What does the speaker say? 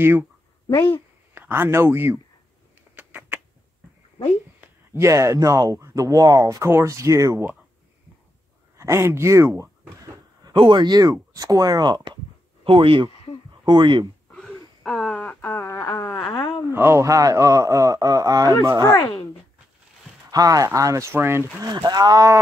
You? Me? I know you. Me? Yeah, no, the wall, of course you. And you. Who are you? Square up. Who are you? Who are you? Oh, hi, I'm his friend. Hi, I'm his friend.